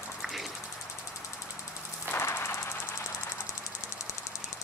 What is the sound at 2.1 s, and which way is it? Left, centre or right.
Jackhammer, left.